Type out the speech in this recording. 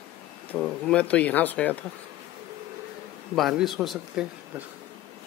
तो मैं तो यहाँ सोया था, बाहर भी सो सकते हैं।